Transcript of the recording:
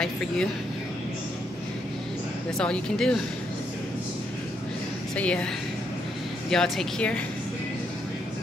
Life for you. That's all you can do. So yeah, y'all take care.